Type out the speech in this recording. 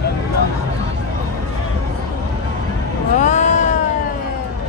Wow.